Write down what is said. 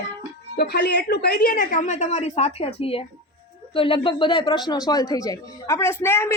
તો ખાલી એટલું કહી દઈએ ને કે અમે તમારી સાથે છીએ, તો લગભગ બધા પ્રશ્નો સોલ્વ થઈ જાય. આપણે સ્નેહ.